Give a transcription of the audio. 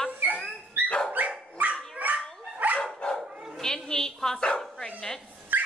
Boxer, 1-year-old, in heat, possibly pregnant.